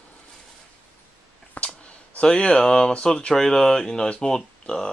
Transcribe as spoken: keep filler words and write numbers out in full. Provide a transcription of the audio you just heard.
So yeah, um, I saw the trailer. You know, it's more. Uh,